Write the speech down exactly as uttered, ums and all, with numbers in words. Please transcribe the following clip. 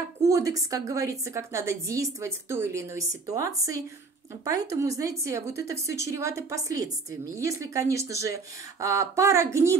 Кодекс, как говорится, как надо действовать в той или иной ситуации. Поэтому, знаете, вот это все чревато последствиями. Если, конечно же, пара гнид